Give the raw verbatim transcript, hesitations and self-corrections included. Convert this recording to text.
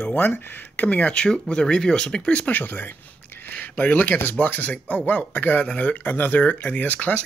One, coming at you with a review of something pretty special today. Now you're looking at this box and saying, oh wow, I got another, another N E S Classic.